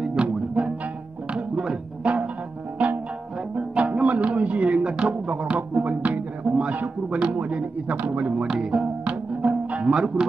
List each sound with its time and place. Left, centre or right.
0.0 s music: centre
5.9 s speech: right
6.4 s a sound: right
7.1 s a man's voice: right
8.5 s speech: centre
9.4 s music: right
9.8 s speech: centre